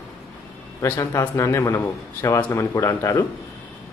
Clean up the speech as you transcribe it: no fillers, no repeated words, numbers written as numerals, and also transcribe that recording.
ప్రశాంతాసనాన్నే మనము శవాసనం అని కూడా అంటారు.